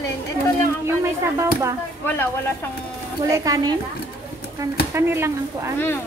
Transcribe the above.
Ito lang ang Yung may sabaw ba? Wala siyang Walay kanin? Kanilang ang kuan?